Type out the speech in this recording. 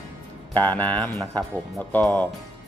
กาน้ำนะครับผมแล้วก็